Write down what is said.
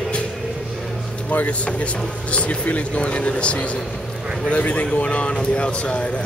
Demarques, I guess just your feelings going into the season with everything going on on the outside.